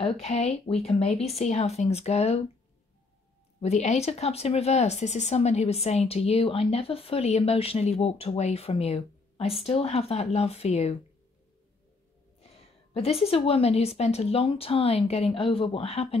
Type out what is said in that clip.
Okay, we can maybe see how things go. With the Eight of Cups in reverse, this is someone who was saying to you, I never fully emotionally walked away from you. I still have that love for you. But this is a woman who spent a long time getting over what happened.